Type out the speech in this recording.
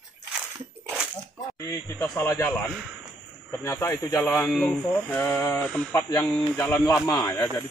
Jadi kita salah jalan. Ternyata itu jalan tempat yang jalan lama ya. Jadi.